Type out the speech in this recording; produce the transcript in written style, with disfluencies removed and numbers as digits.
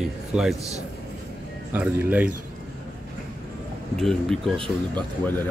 Flights are delayed because of the bad weather.